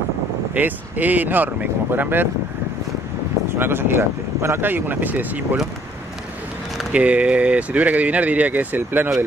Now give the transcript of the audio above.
Es enorme, como podrán ver. Es una cosa gigante. Bueno, acá hay una especie de símbolo que si tuviera que adivinar diría que es el plano del